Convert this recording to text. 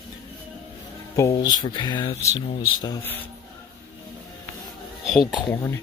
Bowls for calves and all this stuff. Whole corn.